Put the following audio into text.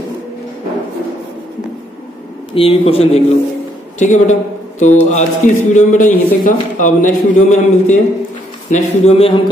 ये भी क्वेश्चन देख लो, ठीक है बेटा। तो आज की इस वीडियो में बेटा यहीं तक था। अब नेक्स्ट वीडियो में हम मिलते हैं। नेक्स्ट वीडियो में हम।